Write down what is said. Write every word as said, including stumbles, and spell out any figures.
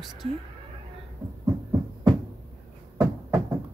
Ski.